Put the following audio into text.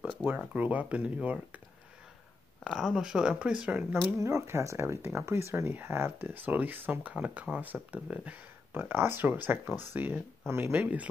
But where I grew up in New York, I'm not sure. I'm pretty certain. I mean, New York has everything. I'm pretty certain they have this, or at least some kind of concept of it. But I sure as heck don't see it. I mean, maybe it's